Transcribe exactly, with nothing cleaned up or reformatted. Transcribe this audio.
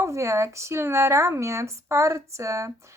Człowiek, silne ramię, wsparcie.